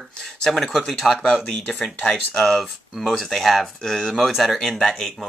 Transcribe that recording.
So I'm going to quickly talk about the different types of modes that they have, the modes that are in that 8-mode.